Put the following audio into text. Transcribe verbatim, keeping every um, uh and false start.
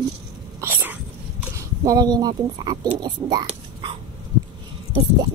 Ay, lalagay natin sa ating isda. Isda.